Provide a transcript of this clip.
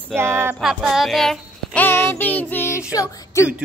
The Papa Bear and Beansie Show. Do.